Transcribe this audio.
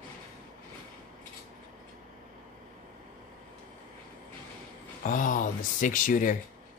Oh, the six shooter.